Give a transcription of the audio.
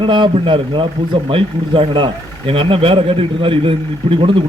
என்னடா அப்படின்னாரு. என்னடா புதுசாக மைக் கொடுத்துட்டாங்கடா, எங்க அண்ணன் வேற கேட்டுக்கிட்டு இருந்தாரு, இதை இப்படி கொண்டு வந்து.